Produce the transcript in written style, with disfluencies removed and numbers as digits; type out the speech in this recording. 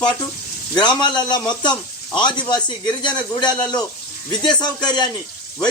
పాటు గ్రామాలలో మొత్తం ఆదివాసీ గిరిజన గూడాలలో విద్యా సౌకర్యాన్ని.